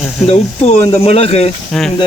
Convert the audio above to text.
இந்த உப்பு, இந்த மிளகு, இந்த